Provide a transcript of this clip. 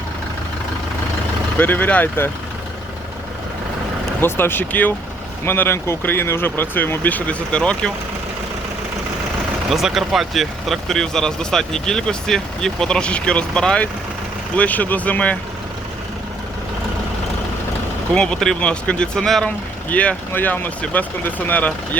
Перевіряйте поставщиків. Ми на ринку України вже працюємо більше 10 років. На Закарпатті тракторів зараз в достатній кількості, їх потрошечки розбирають ближче до зими. Кому потрібно з кондиціонером, є в наявності, без кондиціонера є.